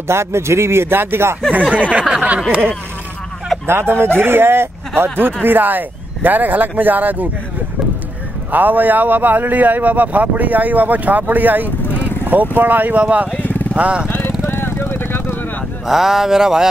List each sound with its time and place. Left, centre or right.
0.1 s speech: right
1.5 s speech: right
3.6 s speech: right
8.5 s speech: right
13.0 s speech: right
14.0 s vehicle: left
15.9 s speech: centre